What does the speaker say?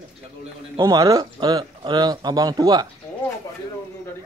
Oh, mara ada abang tua. Oh, Pak Dino nu dari.